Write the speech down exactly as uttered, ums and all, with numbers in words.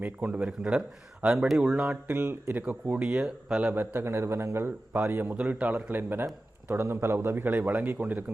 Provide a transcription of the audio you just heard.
மேற்கொண்டு வருகின்றனர். அதன்படி உள்நாட்டில் இருக்கக்கூடிய பல வர்த்தக நிறுவனங்கள், பாரிய முதலீட்டாளர்கள் என்பன தொடர்ந்தும் பல உதவிகளை வழங்கி கொண்டிருக்கின்றனர்.